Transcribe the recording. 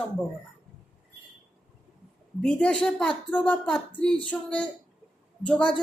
সম্ভাবনা। বিদেশে পাত্র বা পাত্রীর সঙ্গে যোগাযোগ।